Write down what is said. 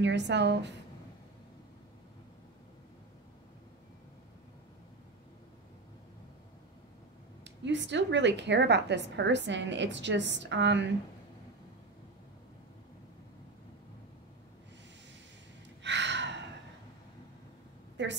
Yourself. You still really care about this person. It's just, there's